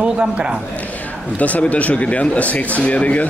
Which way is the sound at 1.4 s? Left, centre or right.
Left.